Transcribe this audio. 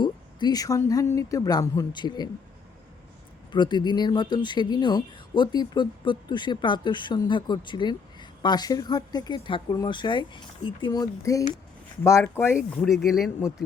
ত্রিসন্ধ্যান্বিত ব্রাহ্মণ ছিলেন। প্রতিদিনের মতন সেদিনও অতি প্রত্যুষে প্রাতঃসন্ধ্যা করছিলেন। পাশের ঘর থেকে ঠাকুরমশাই ইতিমধ্যেই বার কয়েক ঘুরে গেলেন। মতি।